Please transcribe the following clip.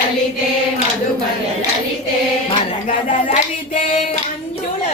லலிதே மதுமய லலிதே. Maragatha லலிதே. Manjula.